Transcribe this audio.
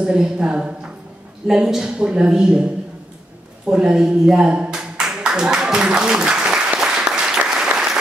Del Estado. La lucha es por la vida, por la dignidad, por.